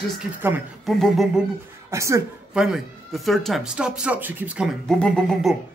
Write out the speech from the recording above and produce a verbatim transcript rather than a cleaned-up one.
Just keeps coming. Boom, boom, boom, boom, boom. I said, finally, the third time, stop, stop. She keeps coming. Boom, boom, boom, boom, boom.